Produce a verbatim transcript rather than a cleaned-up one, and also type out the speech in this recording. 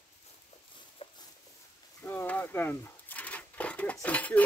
All right then, get some fuel.